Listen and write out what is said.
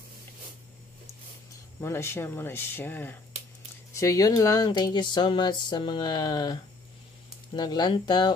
Muna siya, muna siya. So, yun lang. Thank you so much sa mga naglantaw.